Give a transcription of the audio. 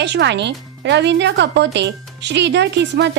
Wani, Ravindra Kapote, Shridhar Khismat.